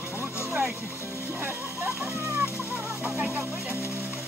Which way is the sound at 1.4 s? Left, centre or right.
Right.